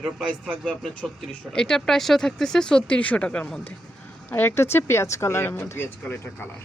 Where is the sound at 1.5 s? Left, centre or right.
Centre.